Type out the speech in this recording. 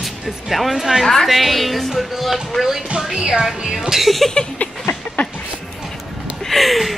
It's Valentine's Day. This would look really pretty on you.